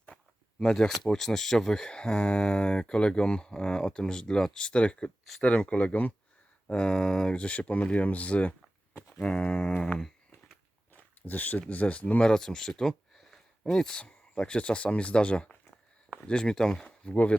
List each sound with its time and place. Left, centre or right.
0.6 s speech: centre; by 6.1 s left
6.7 s speech: centre
10.9 s biting: left
11.7 s speech: left